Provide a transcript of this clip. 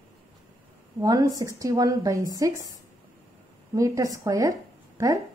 161 by 6 meter square per.